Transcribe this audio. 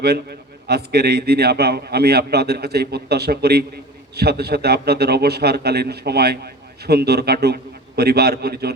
আজকের এই দিনে আমি আপনাদের কাছে এই প্রত্যাশা করি, সাথে সাথে আপনাদের অবসরকালীন সময় সুন্দর কাটুক, পরিবার পরিজন।